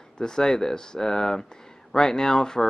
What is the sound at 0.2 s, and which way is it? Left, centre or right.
Speech, centre.